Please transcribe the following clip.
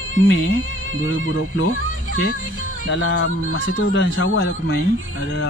Mei 2020. Okay. Dalam masa tu bulan Syawal aku main. Ada.